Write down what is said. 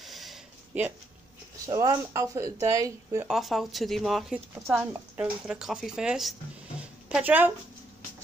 Yep. So I'm out for the day. We're off out to the market, but I'm going for a coffee first. Pedro?